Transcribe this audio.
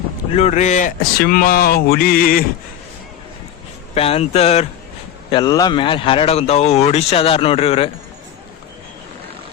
ಇಲ್ಲಿ ನೋಡ್ರಿ, ಸಿಂಹ, ಹುಲಿ, ಪ್ಯಾಂಥರ್ ಎಲ್ಲ ಮ್ಯಾಲ ಹಾರಾಡಕುಂತಾವು. ಒಡಿಶಾದಾರ ನೋಡ್ರಿ ಇವ್ರು.